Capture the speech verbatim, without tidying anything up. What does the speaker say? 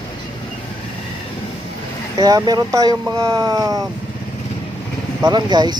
Kaya meron tayong mga barangays.